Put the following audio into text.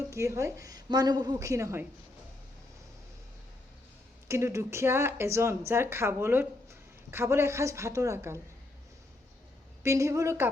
কি হয়, মানুহবোৰ সুখী নহয়। কিন্তু দুখীয়া এজন যাৰ খাবলৈ এসাঁজ ভাতৰ আকাল, পিন্ধিবলৈ।